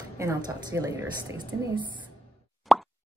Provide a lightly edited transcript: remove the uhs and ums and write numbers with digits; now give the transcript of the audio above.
And I'll talk to you later. Stay Denise.